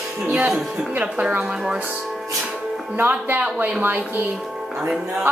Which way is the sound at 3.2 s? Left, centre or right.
Right.